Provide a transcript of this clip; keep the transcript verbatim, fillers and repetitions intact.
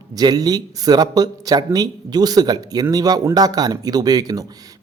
Jelly, syrup, chutney, ജ്യൂസുകൾ എന്നിവ ഉണ്ടാക്കാനും ഇത് ഉപയോഗിക്കുന്നു.